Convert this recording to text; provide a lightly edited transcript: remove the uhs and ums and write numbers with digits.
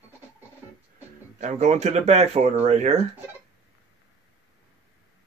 I'm going to the back folder right here.